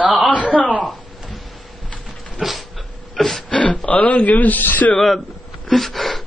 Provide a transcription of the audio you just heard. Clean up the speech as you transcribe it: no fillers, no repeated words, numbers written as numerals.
I don't give a shit, man.